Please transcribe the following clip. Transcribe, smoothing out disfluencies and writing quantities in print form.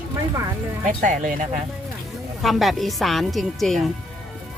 ไม่หวานเลย ไม่แตะเลยนะคะ ทำแบบอีสานจริง ๆ